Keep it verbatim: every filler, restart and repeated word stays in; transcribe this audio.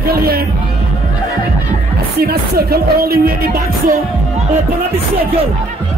Here. I seen a circle all the way in the back, so open up the circle.